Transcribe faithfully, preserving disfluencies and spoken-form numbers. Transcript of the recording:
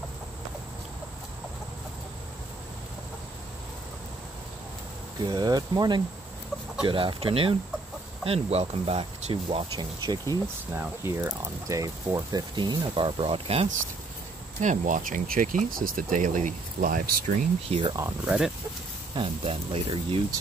Good morning, good afternoon, and welcome back to Watching Chickies, now here on day four fifteen of our broadcast. And Watching Chickies is the daily live stream here on Reddit, and then later YouTube.